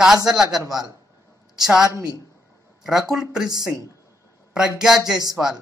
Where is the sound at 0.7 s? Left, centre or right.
Right.